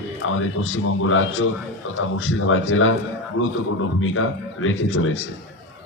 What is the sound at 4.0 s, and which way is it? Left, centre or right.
A man's voice, left.